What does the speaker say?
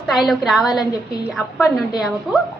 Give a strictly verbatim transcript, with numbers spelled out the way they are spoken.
స్థాయిలోకి రావాలని చెప్పి అప్పటి నుండి ఆమెకు.